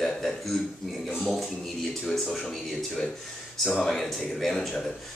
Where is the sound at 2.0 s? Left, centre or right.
Centre.